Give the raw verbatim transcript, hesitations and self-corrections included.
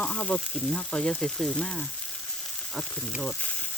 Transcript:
เฮาบ่กินเฮาก็อย่าสิซื้อมา เอาถิ่มโลด